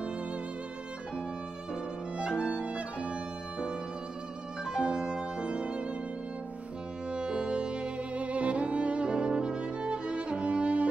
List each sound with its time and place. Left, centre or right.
2.1 s violin: right
4.6 s music: centre
7.1 s music: right